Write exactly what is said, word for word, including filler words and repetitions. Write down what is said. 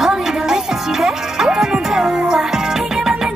홀린 듯 시대 어쩌면 좋아. 이게 맞는.